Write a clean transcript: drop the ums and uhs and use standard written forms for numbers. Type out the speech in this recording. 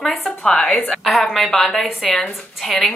My supplies. I have my Bondi Sands tanning